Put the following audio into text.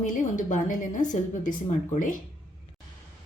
ಮೇಲೆ ಒಂದು ಬಾಣಲೆನ ಸ್ವಲ್ಪ ಬಿಸಿ ಮಾಡ್ಕೊಳ್ಳಿ.